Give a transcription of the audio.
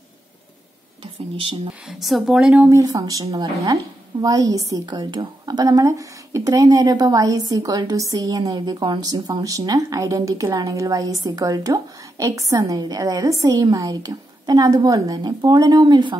Definition. So polynomial function എന്ന് പറഞ്ഞാൽ y is equal to, അപ്പൊ നമ്മൾ ഇത്രയും നേരം ഇപ്പോൾ y is equal to c എന്ന് എഴുതി കോൺസ്റ്റന്റ് ഫംഗ്ഷന് ഐഡന്റിക്കൽ ആണെങ്കിൽ y is equal to x എന്ന് എഴുതി, അതായത് സെയിം ആയിരിക്കും. Then അതുപോലെ തന്നെ പോളിനോമിയൽ.